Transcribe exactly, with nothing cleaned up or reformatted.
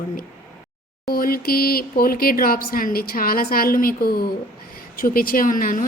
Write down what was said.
పోల్కి పోల్కి drops అండి, చాలాసార్లు మీకు చూపించే ఉన్నాను.